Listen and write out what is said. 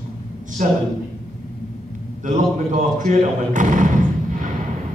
7. The Lochnagar crater went.